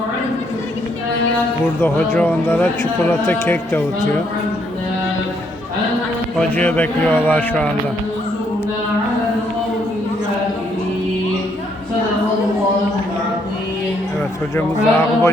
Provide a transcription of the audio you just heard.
Burada hoca onlara çikolata kek dağıtıyor. Hocayı bekliyorlar şu anda. Evet, hocamız Ragıp.